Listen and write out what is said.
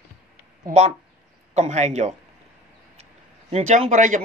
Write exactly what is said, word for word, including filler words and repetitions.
បត់កំហែងយក។ អញ្ចឹងប្រិយ